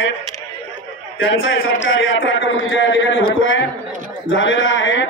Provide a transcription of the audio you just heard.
त्यांचाही सत्कार यात्रा कमिटीच्या या ठिकाणी होतोय, झालेला आहे.